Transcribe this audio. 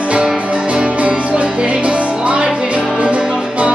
Slipping, sliding through my mind.